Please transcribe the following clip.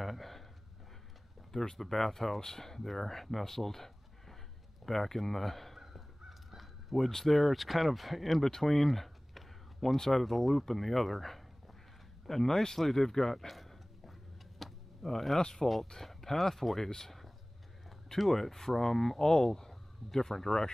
There's the bathhouse there, nestled back in the woods there. It's kind of in between one side of the loop and the other. And nicely they've got asphalt pathways to it from all different directions.